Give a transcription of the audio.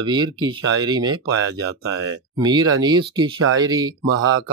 की शायरी में पाया जाता है। मीर अनीस की शायरी।